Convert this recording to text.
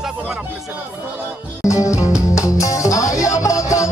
Eza vraiment na plaisir.